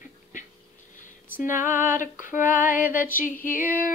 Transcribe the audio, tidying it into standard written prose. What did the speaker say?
It's not a cry that you hear.